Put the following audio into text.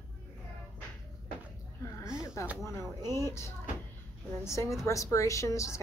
All right, about 108. And then same with respirations, just